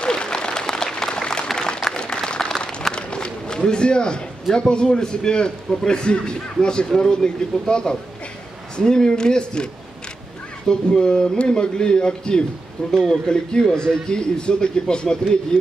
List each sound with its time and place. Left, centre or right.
0.0 s applause: left
1.6 s a sound: left
2.0 s applause: centre
2.9 s a sound: left
4.6 s a man's voice: left
10.7 s a man's voice: left
12.9 s speech: centre
13.3 s a man's voice: centre